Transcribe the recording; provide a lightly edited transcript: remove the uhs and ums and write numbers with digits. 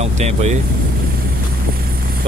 Um tempo aí.